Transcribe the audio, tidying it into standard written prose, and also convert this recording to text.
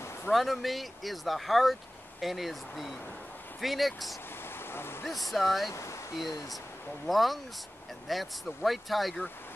In front of me is the heart and is the phoenix. On this side is the lungs, and that's the white tiger.